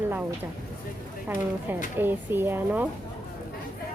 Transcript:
เราจ้ะ ทางแถบเอเชียเนาะ